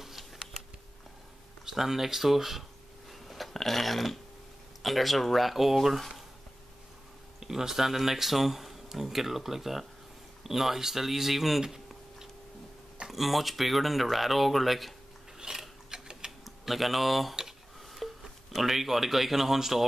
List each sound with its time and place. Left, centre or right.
0.0 s a sound: centre
1.7 s speech: centre
3.1 s a sound: centre
3.5 s speech: centre
5.9 s speech: centre
7.3 s speech: centre
13.1 s speech: centre
15.3 s mechanisms: centre
15.9 s tick-tock: right
16.3 s speech: centre